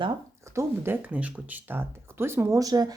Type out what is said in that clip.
Да? Хто буде книжку читати? Хтось може.